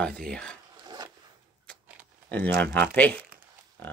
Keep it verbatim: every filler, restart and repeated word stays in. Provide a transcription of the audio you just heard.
Oh dear. Anyway, I'm happy.